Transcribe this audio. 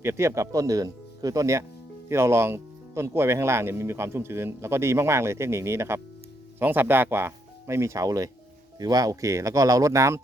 เปรียบเทียบกับต้นอื่น คือต้นเนี้ยที่เราลองต้นกล้วยไว้ข้างล่างเนี่ยมันมีความชุ่มชื้น แล้วก็ดีมากๆเลยเทคนิคนี้นะครับ2 สัปดาห์กว่าไม่มีเฉาเลย ถือว่าโอเค แล้วก็เรารดน้ำ